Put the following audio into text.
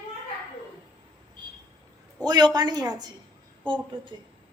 ওই ওখানেই আছে কৌটোতে।